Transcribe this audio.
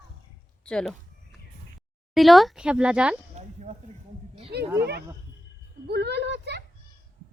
চলো দিল খেপলা জাল। বুলবুল হচ্ছে।